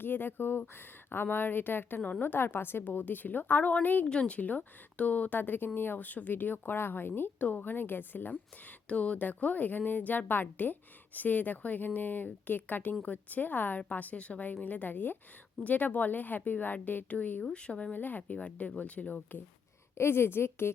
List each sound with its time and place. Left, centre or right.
0.0 s a woman's voice: left
2.8 s speech: left
4.0 s speech: left
7.3 s speech: left
8.9 s speech: left
17.4 s speech: left
17.9 s speech: left
18.2 s speech: left
20.0 s a woman's voice: left